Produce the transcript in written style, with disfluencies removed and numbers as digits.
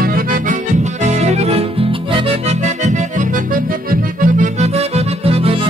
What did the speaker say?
(no speech)